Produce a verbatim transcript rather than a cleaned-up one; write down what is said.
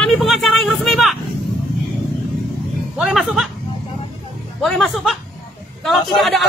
Kami pengacara yang resmi, Pak. Boleh masuk, Pak? Boleh masuk, Pak? Kalau tidak ada.